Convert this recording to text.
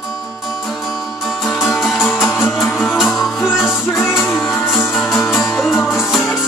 Through the streets, along.